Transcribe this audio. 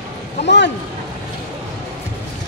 Come on!